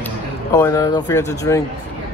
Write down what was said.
Oh, and don't forget to drink.